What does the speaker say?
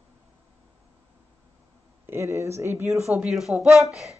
It is a beautiful, beautiful book.